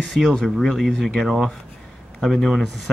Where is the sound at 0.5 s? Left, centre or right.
Centre.